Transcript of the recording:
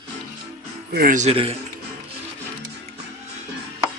Where is it at?